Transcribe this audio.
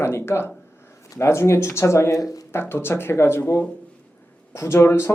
하니까 나중에 주차장에 딱 도착해가지고 구절을.